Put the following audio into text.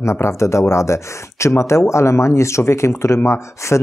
Naprawdę dał radę. Czy Mateu Alemany jest człowiekiem, który ma